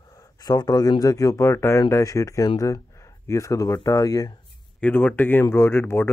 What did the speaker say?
Soft organza के ऊपर tie and die sheet के अंदर ये इसका दुपट्टा आ गया। ये दुपट्टे की एम्ब्रॉयडर्ड बॉर्डर।